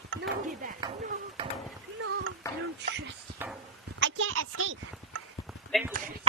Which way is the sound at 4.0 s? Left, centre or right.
Right.